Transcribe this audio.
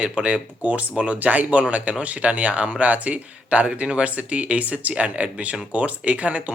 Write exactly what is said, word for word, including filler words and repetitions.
এরপরে কোর্স বলো, যাই বলো না কেন, সেটা নিয়ে আমরা আছি। Target University H S C and admission course এখানে।